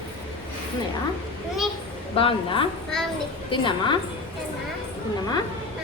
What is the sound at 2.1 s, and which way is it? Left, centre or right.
A woman's voice, centre.